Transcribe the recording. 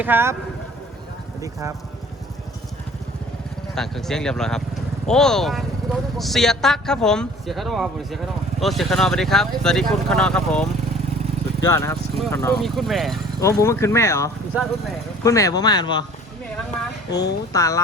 ครับ สวัสดีครับ ต่างเครื่องเสียงเรียบร้อยครับ โอ้ เสียตักครับผม เสียข้างนอกครับผมเสียข้างนอก โอ้เสียขนอสวัสดีครับ สวัสดีคุณขนอครับผม สุดยอดนะครับคุณขนอ มีคุณแม่ โอ้ผมมันคุณแม่เหรอ คุณสร้างคุณแม่ คุณแม่ประมาณบ่ คุณแม่ลังมา โอ้ตาล